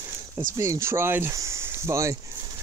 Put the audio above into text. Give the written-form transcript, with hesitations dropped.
That's being tried by